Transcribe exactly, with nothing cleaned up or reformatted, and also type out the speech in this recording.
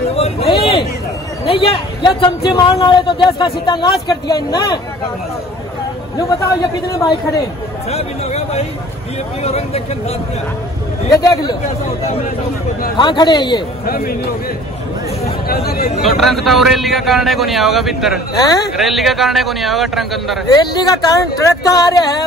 नहीं नहीं, ये ये चमचे मारने वाले तो देश का सत्यानाश कर दिया इनने। यूं बताओ ये कितने भाई खड़े हैं? छह महीने हो गए भाई, डीएपी का रंग देखे साथ में। ये देख लो कहाँ खड़े हैं ये। छह महीने हो गए। तो ट्रंक तो रैली का कारण को नहीं आओगा भीतर, रैली का कारण को नहीं आओगा ट्रंक अंदर। रैली का कारण ट्रक तो आ रहे हैं।